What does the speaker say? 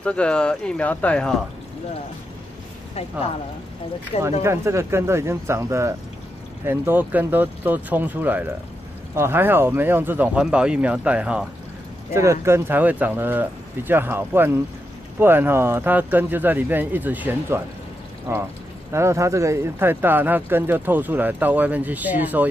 这个育苗袋哈，太大了，啊，你看这个根都已经长得很多根都冲出来了，哦，还好我们用这种环保育苗袋哈，这个根才会长得比较好，不然哈，它根就在里面一直旋转，啊，然后它这个太大，它根就透出来到外面去吸收。